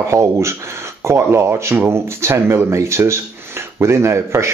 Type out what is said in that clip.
Holes quite large, some of them up to 10 millimeters. Within their pressure.